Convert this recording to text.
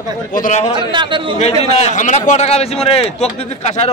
কত টাকা কেজি না, আমরা ক টাকা বেশি মরে তোকে দিদি কাঁসার।